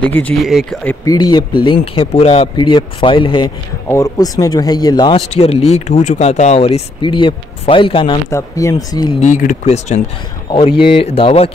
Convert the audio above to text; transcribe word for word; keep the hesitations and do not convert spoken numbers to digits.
देखिए जी, एक P D F link है, पूरा P D F file है और उसमें जो है ये last year leaked हो चुका था और इस P D F file का नाम था P M C leaked question और ये दावा।